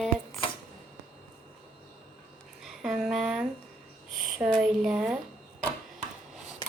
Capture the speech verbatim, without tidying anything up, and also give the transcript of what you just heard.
Evet. Hemen şöyle.